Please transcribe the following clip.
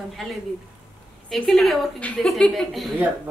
Maxaa leedihin ee keligay warka igu dayseen be? Riyaad.